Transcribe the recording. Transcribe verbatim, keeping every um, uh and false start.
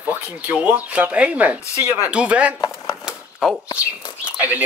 Fucking gjorde. Slap af, mand. Sig, jeg vandt. Du vandt. Hov. Ej, hvad?